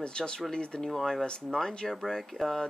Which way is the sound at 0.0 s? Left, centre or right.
Left.